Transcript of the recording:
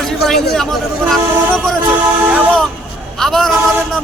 বাহিনী আমাদের উপর আক্রমণও করেছে এবং আবার আমাদের নাম।